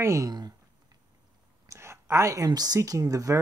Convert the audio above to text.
Praying. I am seeking the very